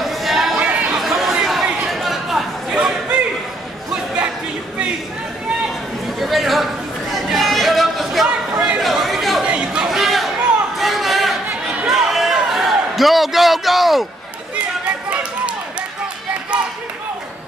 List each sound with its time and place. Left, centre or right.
0.0 s chatter: centre
0.6 s chatter: centre
6.1 s chatter: centre
8.5 s chatter: centre
8.8 s chatter: centre
9.4 s chatter: centre
9.8 s a sound: centre
11.4 s chatter: centre
11.9 s a sound: centre
16.5 s a sound: centre